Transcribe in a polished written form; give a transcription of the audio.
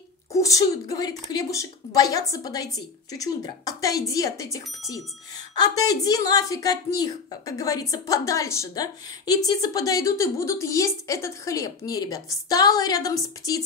Кушают, говорит, хлебушек, боятся подойти. Чучундра, отойди от этих птиц. Отойди нафиг от них, как говорится, подальше, да? И птицы подойдут и будут есть этот хлеб. Не, ребят, встала рядом с птицей.